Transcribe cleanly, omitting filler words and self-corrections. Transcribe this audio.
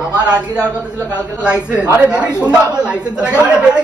আমার আজকে যাওয়ার কথা ছিল, কালকে লাইসেন্স। আরে বেবি শুনো, আমার লাইসেন্স।